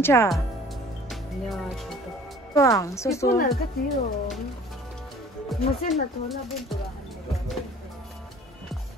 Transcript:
Cha. Chuang so so.